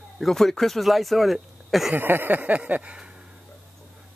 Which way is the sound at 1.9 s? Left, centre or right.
Right.